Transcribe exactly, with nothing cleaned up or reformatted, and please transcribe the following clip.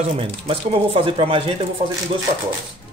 Mais ou menos. Mas como eu vou fazer para mais gente, eu vou fazer com dois pacotes.